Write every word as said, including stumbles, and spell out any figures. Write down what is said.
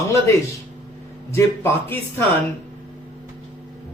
বাংলাদেশ যে পাকিস্তান।